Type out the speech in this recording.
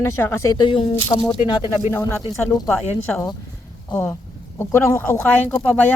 Na siya kasi ito yung kamote natin na binaon natin sa lupa. Yan siya, oh. Oh. Huwag ko nang hukayin ko pa ba yan?